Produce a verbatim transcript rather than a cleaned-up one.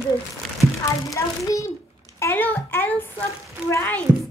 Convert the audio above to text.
This our lovely L O L surprise.